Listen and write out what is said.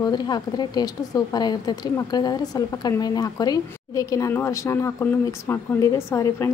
ರೀ. ಹಾಕಿದ್ರೆ ಟೇಸ್ಟು ಸೂಪರಾಗಿರ್ತೈತೆ ರೀ. ಮಕ್ಕಳಿಗಾದರೆ ಸ್ವಲ್ಪ ಕಡಿಮೆನೇ ಹಾಕೋರಿ. ಇದಕ್ಕೆ ನಾನು ಅರಿಶಿನ ಹಾಕ್ಕೊಂಡು ಮಿಕ್ಸ್ ಮಾಡ್ಕೊಂಡಿದ್ದೆ. Sorry friends.